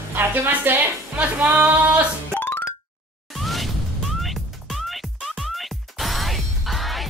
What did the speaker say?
明けましてもしもーし。